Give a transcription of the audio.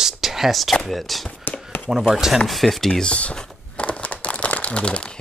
Test fit one of our 1050s into the